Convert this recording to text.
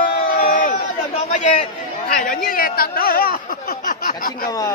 Yog nrau mas ces thais cov nyiaj ces tas dawb. Kav tsij nkaus.